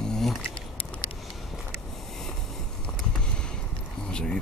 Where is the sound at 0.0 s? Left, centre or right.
Centre.